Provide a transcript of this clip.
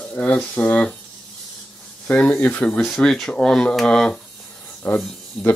As same if we switch on the